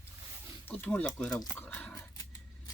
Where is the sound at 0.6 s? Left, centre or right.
Centre.